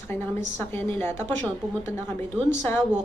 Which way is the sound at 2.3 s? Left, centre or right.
Left.